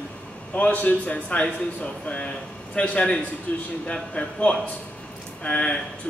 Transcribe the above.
All shapes and sizes of tertiary institutions that purport to